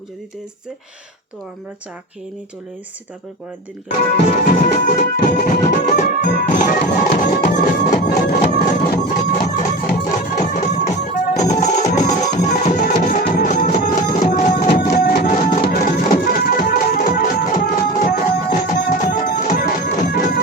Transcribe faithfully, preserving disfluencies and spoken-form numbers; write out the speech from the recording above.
পুজো দিতে এসছে। তো আমরা চা খেয়ে নিয়ে চলে এসেছি। তারপরে পরের দিনকে।